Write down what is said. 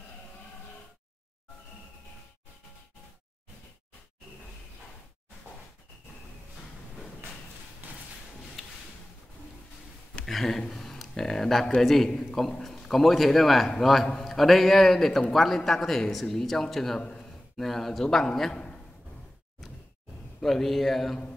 Đạt cười gì? Có mỗi thế thôi mà. Rồi, ở đây để tổng quát lên ta có thể xử lý trong trường hợp dấu bằng nhé. Bởi vì.